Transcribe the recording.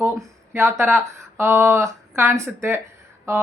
ಯಾವ ಥರ ಕಾಣಿಸುತ್ತೆ.